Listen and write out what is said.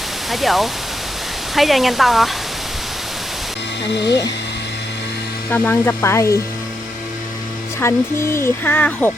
แล้วเดี๋ยว ค่อยเดินกันต่อ อันนี้ กำลังจะไป ชั้นที่ 5 6